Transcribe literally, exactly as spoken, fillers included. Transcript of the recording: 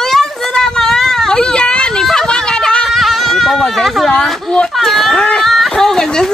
样子的嘛！哎呀，你快还给他！你多管闲事啊！我多管闲事。